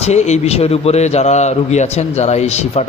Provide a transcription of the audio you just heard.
এই বিষয়ের উপরে যারা রুগী আছেন, যারা এই শিফাটা